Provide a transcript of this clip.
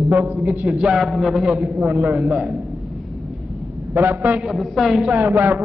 Books will get you a job you never had before and learn that. But I think at the same time, while